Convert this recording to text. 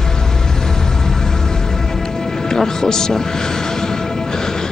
Არ խոսა.